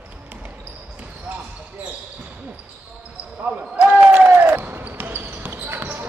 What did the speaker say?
Tam, tak jest. Paulem.